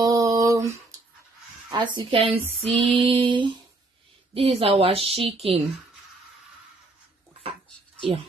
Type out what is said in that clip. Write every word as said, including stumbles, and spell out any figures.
So as you can see, this is our chicken. Yeah.